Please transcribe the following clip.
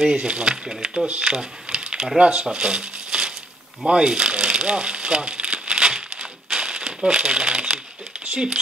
Riisiflokki oli tossa. Rasvaton maitorahka. Tossa on vähän sitten.